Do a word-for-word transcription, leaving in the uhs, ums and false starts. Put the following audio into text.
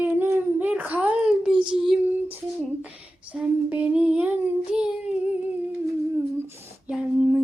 Benim bir kalbiciyim sen, sen beni yendin. Yenme.